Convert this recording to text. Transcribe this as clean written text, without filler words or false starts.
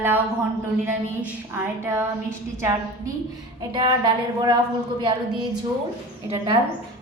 লাউ ঘন্ট নিরামিষ, আর এটা মিষ্টি চাটনি, এটা ডালের বড়া ফুলকপি আলু দিয়ে ঝোল, এটা ডাল।